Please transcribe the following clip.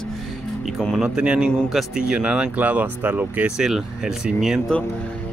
Y como no tenía ningún castillo, nada anclado hasta lo que es el cimiento.